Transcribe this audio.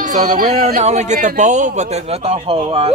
So the winner not only get the bowl, but the whole.